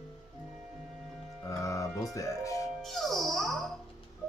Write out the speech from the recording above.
Bostash.